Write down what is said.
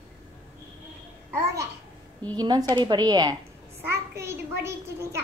ಅವಾಗ. ಈಗ ಇನ್ನೊಂದು ಸರಿ ಬರೀ. ಸಾಕು, ಇದು ಬರೀತೀನಿ.